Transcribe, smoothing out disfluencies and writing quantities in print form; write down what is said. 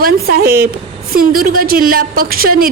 साहेब, सिंधुदुर्ग जिल्हा पक्ष.